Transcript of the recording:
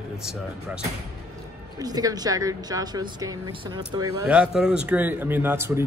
It's impressive. What do you think of Jagger Joshua's game, mixing it up the way it was? Yeah, I thought it was great. I mean, that's what he